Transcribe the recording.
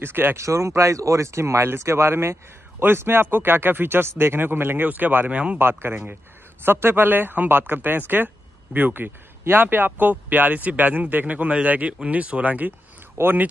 इसके ex showroom price और इसकी माइलेज के बारे में, और इसमें आपको क्या क्या फीचर्स देखने को मिलेंगे उसके बारे में हम बात करेंगे। सबसे पहले हम बात करते हैं इसके व्यू की। यहाँ पे आपको प्यारी सी बैजिंग देखने को मिल जाएगी 1916 की, और नीचे।